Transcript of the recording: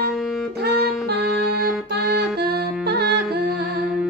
ধা পা পা গা পা গা।